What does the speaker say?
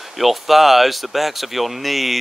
Your thighs, the backs of your knees.